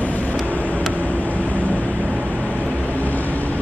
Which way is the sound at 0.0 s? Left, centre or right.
Left.